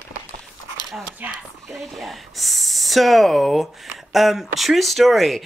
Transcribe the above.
Oh, yes, good idea. So, true story.